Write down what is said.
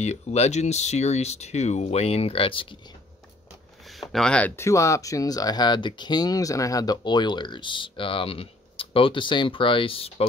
Legends Series 2 Wayne Gretzky. Now I had two options. I had the Kings and I had the Oilers. Both the same price, both.